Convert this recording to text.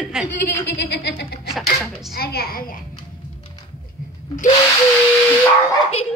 No. Stop it. Okay.